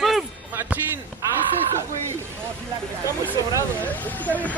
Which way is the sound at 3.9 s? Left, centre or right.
Left.